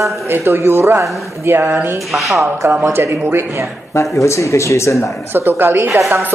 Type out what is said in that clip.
Itu yuran dia ni mahal kalau mau jadi muridnya. 那有一次一个学生来了， Suatu kali datang.